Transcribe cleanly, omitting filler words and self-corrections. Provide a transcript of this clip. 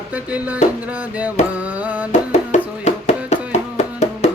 केलं इंद्रदेवान, सो योगच.